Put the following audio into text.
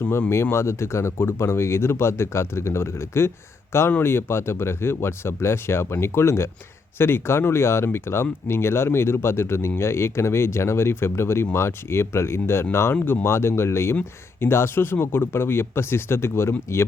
மே மாதத்துக்கான கொடுப்பனவை எதிர்பார்த்து காத்திருக்கின்றவர்களுக்கு காணொலியை பார்த்த பிறகு வாட்ஸ்அப்பில் ஷேர் பண்ணி கொள்ளுங்கள். சரி, காணொலியை ஆரம்பிக்கலாம். நீங்கள் எல்லாருமே எதிர்பார்த்துட்டு இருந்தீங்க. ஏற்கனவே ஜனவரி, பிப்ரவரி, மார்ச், ஏப்ரல் இந்த 4 மாதங்கள்லையும் இந்த அஸ்வசும கொடுப்பனவு எப்போ சிஸ்டத்துக்கு வரும்,